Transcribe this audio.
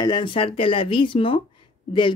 Lanzarte al abismo del